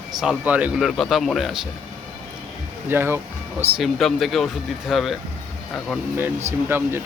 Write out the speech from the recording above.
Sulphur এগুলোর কথা মনে আসে। যাই হোক, সিমটম দেখে ওষুধ দিতে হবে। এখন মেন সিমটম যেটা।